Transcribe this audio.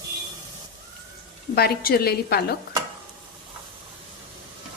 बारीक चिरलेली पालक.